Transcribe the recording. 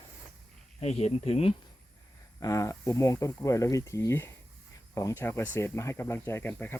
ให้เห็นถึง อุโมงค์ต้นกล้วยและวิถี ของชาวเกษตรมาให้กำลังใจกันไปครับ